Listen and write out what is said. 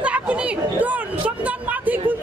तापनि त्यो संविधानमाथि।